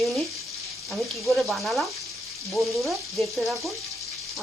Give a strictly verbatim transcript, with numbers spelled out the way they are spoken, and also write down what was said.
Unique. আমি কি করে বানালাম বন্ধুরা দেখতে থাকুন।